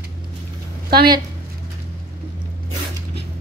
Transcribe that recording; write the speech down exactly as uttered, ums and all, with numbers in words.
Come here.